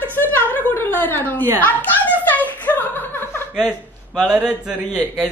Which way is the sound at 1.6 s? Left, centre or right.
Left.